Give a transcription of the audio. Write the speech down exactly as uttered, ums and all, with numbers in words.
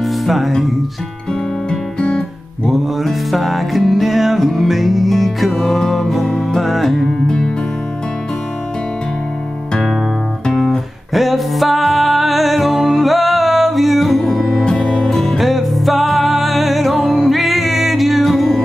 Fight. What if I could never make up my mind? If I don't love you, if I don't need you.